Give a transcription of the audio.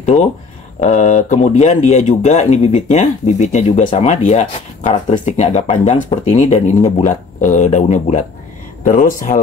Itu. Kemudian dia juga ini bibitnya juga sama, dia karakteristiknya agak panjang seperti ini dan ininya bulat, daunnya bulat. Terus hal